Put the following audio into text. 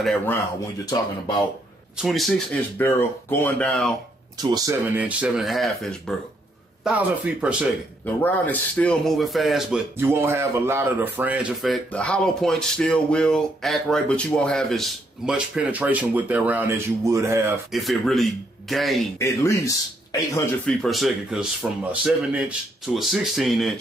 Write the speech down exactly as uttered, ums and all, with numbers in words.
That round when you're talking about twenty-six inch barrel going down to a seven inch, seven and a half inch barrel. Thousand feet per second. The round is still moving fast, but you won't have a lot of the fringe effect. The hollow point still will act right, but you won't have as much penetration with that round as you would have if it really gained at least eight hundred feet per second, because from a seven inch to a sixteen inch,